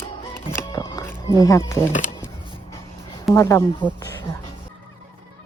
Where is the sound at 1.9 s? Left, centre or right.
Left.